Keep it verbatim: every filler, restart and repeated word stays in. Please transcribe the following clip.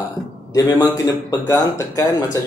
Dia memang kena pegang, tekan macam.